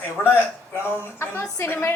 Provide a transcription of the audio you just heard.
എവിടെ വേണമെന്ന്. അപ്പൊ സിനിമ.